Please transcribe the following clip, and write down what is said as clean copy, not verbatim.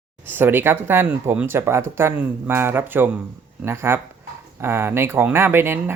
สวัสดีครับทุกท่านผมจะพาทุกท่านมารับชมนะครับ ในของหน้า Binance นะ